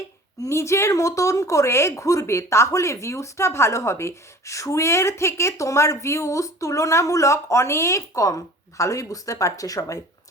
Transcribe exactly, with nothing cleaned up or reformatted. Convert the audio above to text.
নিজের মতন করে ঘুরবে, তাহলে ভিউজটা ভালো হবে। শুয়ের থেকে তোমার ভিউজ তুলনামূলক অনেক কম। ভালোই বুঝতে পারছে সবাই।